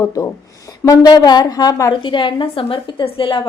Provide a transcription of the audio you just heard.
होतो. मंगळवार हा मारुतीरायांना समर्पित असलेला.